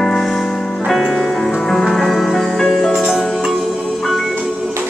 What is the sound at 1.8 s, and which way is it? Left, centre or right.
Music, centre.